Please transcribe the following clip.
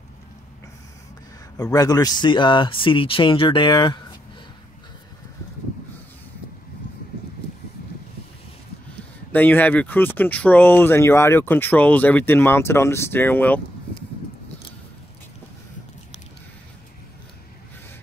A regular CD changer there. Then you have your cruise controls and your audio controls, everything mounted on the steering wheel.